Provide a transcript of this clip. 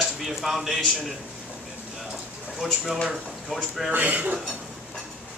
To be a foundation, and Coach Miller, Coach Berry,